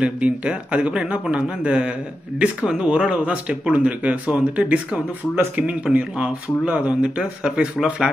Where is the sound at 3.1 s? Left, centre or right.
Right.